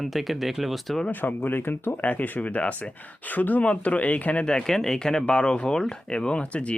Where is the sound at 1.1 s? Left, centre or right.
Left.